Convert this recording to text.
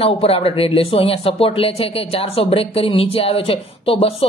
ઉપર આપણે ટ્રેડ લઈશું. અહીંયા સપોર્ટ લે છે કે 400 બ્રેક કરી નીચે આવે છે તો 200.